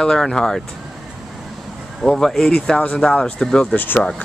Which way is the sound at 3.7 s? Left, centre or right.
Left.